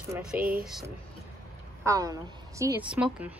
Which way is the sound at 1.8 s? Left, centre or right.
Centre.